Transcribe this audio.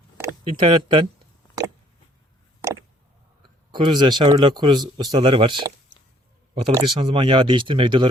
İnternetten Cruze, Chevrolet Cruze ustaları var. Otomatik şanzıman yağı değiştirme videoları.